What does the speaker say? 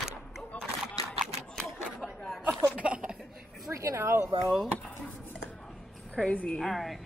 Oh God. Freaking out, bro. Crazy. All right.